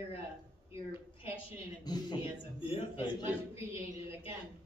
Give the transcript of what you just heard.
Your passion and enthusiasm Yeah. Thank is much you. appreciated. Again,